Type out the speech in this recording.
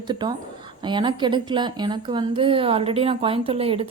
எடுத்துட்டோம். எனக்கு எடுக்கல. எனக்கு வந்து ஆல்ரெடி நான் கோயம்புத்தூரில் எடுத்து.